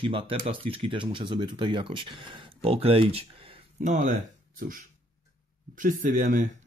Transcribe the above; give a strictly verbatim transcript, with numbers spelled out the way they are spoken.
Te plasticzki też muszę sobie tutaj jakoś pokleić. No ale cóż, wszyscy wiemy,